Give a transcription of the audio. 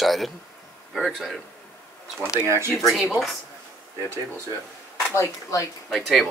Excited? Very excited. It's one thing I actually bring. Tables? They have tables, yeah. Like tables.